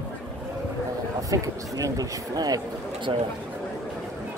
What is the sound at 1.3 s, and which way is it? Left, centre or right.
Speech, right.